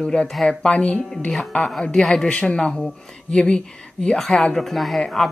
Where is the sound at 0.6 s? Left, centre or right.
Left.